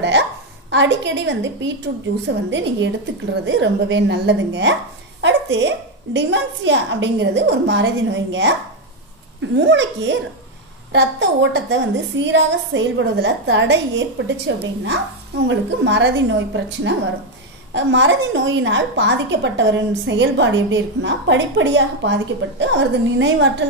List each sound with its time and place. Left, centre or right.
0.0 s a sound: right
2.2 s a woman's voice: right
17.7 s a woman's voice: right